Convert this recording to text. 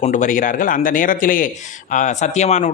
கொண்டு வருகிறார்கள். அந்த நேரத்திலேயே சத்தியவான்.